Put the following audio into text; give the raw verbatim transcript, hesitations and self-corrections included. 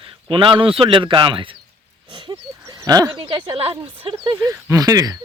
कुणा आणून सोडलेत का माहीत. हा? कुणी कशाला आणून सोडतंय? मग.